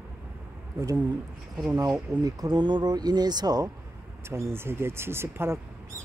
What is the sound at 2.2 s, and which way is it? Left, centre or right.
Speech, right.